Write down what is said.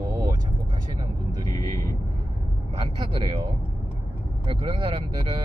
자꾸 가시는 분들이 많다 그래요. 그런 사람들은.